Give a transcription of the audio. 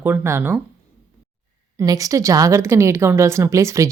అనుకుంటున్నాను. నెక్స్ట్ జాగ్రత్తగా నీట్గా ఉండాల్సిన ప్లేస్ ఫ్రిడ్జ్.